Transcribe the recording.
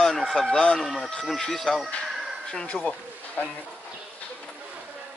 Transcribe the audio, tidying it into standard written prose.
وخضان وما تخدمش فيه ساعة. شنو نشوفوا؟